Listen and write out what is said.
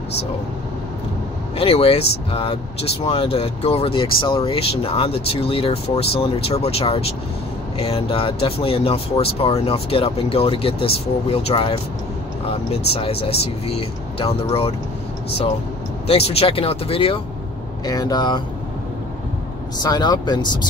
So anyways, just wanted to go over the acceleration on the 2-liter 4-cylinder turbocharged, and definitely enough horsepower, enough get up and go to get this four-wheel drive mid-size SUV down the road. So thanks for checking out the video, and sign up and subscribe.